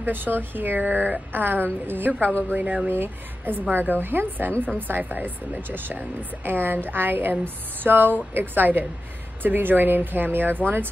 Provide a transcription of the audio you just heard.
Bichsel here. You probably know me as Margot Hansen from Sci-Fi's The Magicians, and I am so excited to be joining Cameo. I've wanted to